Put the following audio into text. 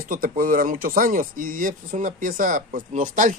Esto te puede durar muchos años y es una pieza pues nostálgica.